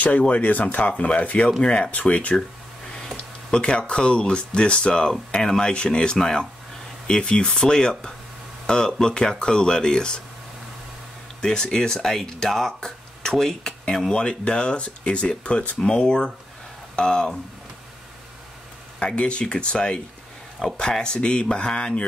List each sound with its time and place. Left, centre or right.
0.3 s speech: left
1.9 s speech: left
3.5 s speech: left
11.4 s speech: centre
19.1 s speech: left
20.6 s speech: centre